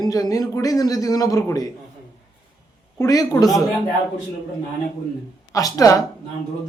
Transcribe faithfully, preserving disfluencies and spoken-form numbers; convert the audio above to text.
ನಿನ್ ಜೊ- ನೀನು ಕುಡಿ, ನಿನ್ನ ಜೊತೆ ಇನ್ನೊಬ್ರು ಕುಡಿ, ಕುಡಿ ಕುಡಿಸು. ಯಾರು ಕುಡಿಸಿಲ್ಲ ಬಿಡ್ರಿ, ನಾನೇ ಕುಡಿದ್ನಿ. ಅಷ್ಟ. ನಾನು ದುಡ್ದು.